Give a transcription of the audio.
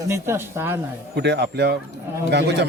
स्थान आहे. कुठे? आपल्या गांगोच्या.